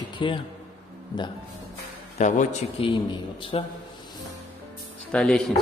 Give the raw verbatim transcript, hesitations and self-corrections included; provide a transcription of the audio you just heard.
Да, доводчики имеются. Столешница.